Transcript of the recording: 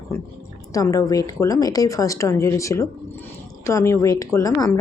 তো আমরা ওয়েট করলাম, এটাই ফার্স্ট অঞ্জলি ছিল। তো আমি ওয়েট করলাম। আমরা।